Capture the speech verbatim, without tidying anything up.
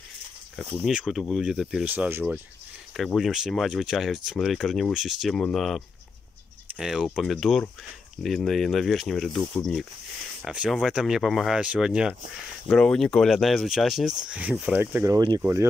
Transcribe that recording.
Как клубничку тут буду где-то пересаживать. Как будем снимать, вытягивать, смотреть корневую систему на э, у помидор и на, и на верхнем ряду клубник. А всем в этом мне помогает сегодня Гроу Николь, одна из участниц проекта Гроу Николь. Ее